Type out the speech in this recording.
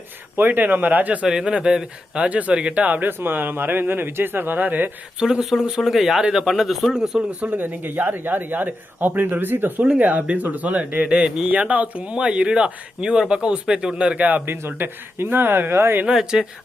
போயிட்டு நம்ம ராஜேஸ்வரி வந்து ராஜேஸ்வரி கிட்ட அப்படியே சும்மா நம்ம அரவிந்தன் விஜய் சார் வராரு, சொல்லுங்க சொல்லுங்க சொல்லுங்க, யார் இதை பண்ணது, சொல்லுங்க சொல்லுங்க சொல்லுங்க, நீங்க யாரு யாரு யாரு அப்படின்ற விஷயத்த சொல்லுங்க அப்படின்னு சொல்லிட்டு சொல்ல, டே டே நீ ஏன்டா சும்மா இருடா, நீ ஒரு பக்கம் உஸ்பேத்தி விட்டுன்னு இருக்க அப்படின்னு சொல்லிட்டு, என்ன ஆச்சு?